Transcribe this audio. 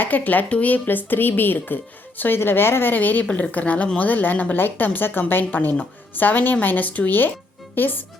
ப்ராக்கெட்டில் 2a plus 3b இருக்குது. So இதில் வேறு வேறு வேரியபிள் இருக்கிறனால முதல்ல நம்ம லைக் டேர்ம்ஸை கம்பைன் பண்ணிடணும். 7a minus 2a is